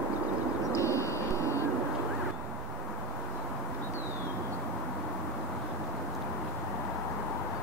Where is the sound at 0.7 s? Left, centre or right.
Left.